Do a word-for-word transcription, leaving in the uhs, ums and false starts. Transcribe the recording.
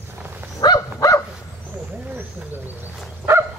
Oh, there's the little.